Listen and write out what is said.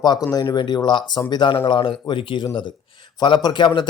ഉറപ്പാക്കുന്നതിനു വേണ്ടിയുള്ള സംവിധാനങ്ങളാണ് ഒരുക്കിയിരുന്നത്. ഫലപ്രഖ്യാപനത്തിന്.